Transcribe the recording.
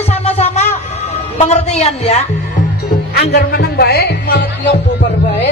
Sama-sama pengertian ya. Angger meneng bae malah nyong bubar bae.